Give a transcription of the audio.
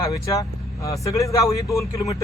हवेच्या सगळीच गाव ही 2 किलोमीटर.